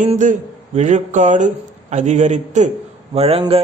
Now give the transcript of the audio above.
5 விழுக்காடு அதிகரித்து வழங்க.